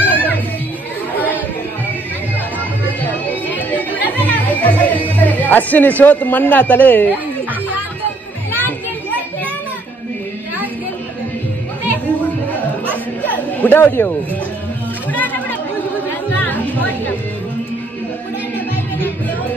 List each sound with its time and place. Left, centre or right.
0.0 s children playing: centre
4.4 s music: centre
13.2 s chatter: centre
15.1 s chatter: centre
16.3 s music: centre